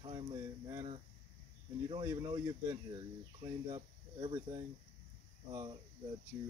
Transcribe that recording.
Timely manner, and you don't even know you've been here. You've cleaned up everything that you